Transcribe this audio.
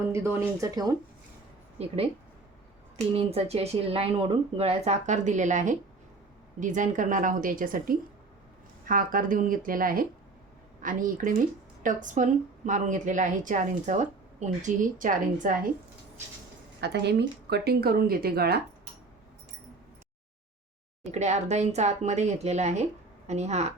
रुंदी 2 इंच ठेवून इकडे 3 इंचाची अशी लाईन ओढून गळ्याचा आकार दिलेला आहे. डिझाईन करणार आहोत याच्यासाठी हा आकार देऊन घेतलेला आहे. आणि इकडे मी टक्स पण मारून घेतलेला आहे 4 इंचावर. उंची ही 4 इंच आहे. आता हे मी कटिंग करून घेते गळा. इकडे अर्धा इंच आतमध्ये घेतलेला आहे आणि हा.